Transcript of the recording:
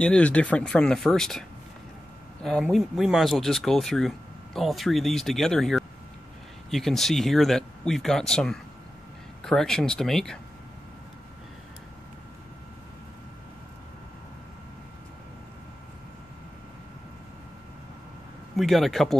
It is different from the first. We might as well just go through all three of these together here. You can see here that we've got some corrections to make. We got a couple